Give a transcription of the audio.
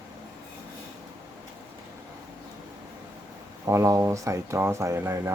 พอเราใส่จอใส่อะไรแล้ว